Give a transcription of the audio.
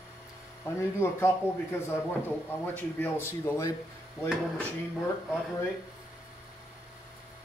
I'm going to do a couple because I want you to be able to see the label machine work, operate.